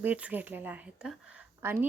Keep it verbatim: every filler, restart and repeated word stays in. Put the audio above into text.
Beats घेतलेल्या आहेत आणि.